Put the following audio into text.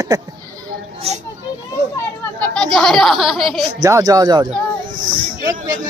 कटा जा रहा है। जाओ जाओ जाओ जाओ।